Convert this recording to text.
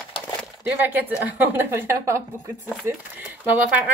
Deux paquets de... On a vraiment beaucoup de saucisses. Mais on va faire.